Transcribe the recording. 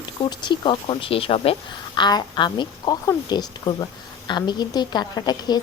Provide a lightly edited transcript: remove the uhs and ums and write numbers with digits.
করছি কখন শেষ হবে আর আমি কখন টেস্ট করব। আমি কিন্তু এই কাঁকড়াটা খেয়ে।